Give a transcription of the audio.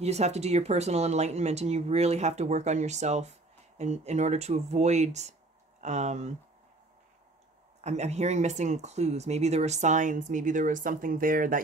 You just have to do your personal enlightenment, and you really have to work on yourself in order to avoid, I'm hearing missing clues. Maybe there were signs. Maybe there was something there that